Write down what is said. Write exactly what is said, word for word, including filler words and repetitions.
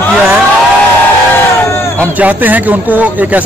किया है। हम चाहते हैं कि उनको एक ऐसा।